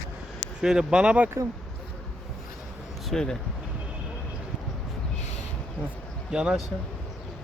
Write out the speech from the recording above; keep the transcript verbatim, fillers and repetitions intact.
Şöyle bana bakın. Şöyle. Hı, yanaşın.